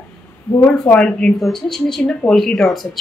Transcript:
Gold foil ప్రింట్తో వచ్చిన చిన్న చిన్న పోల్కి డాట్స్ వచ్చాయి.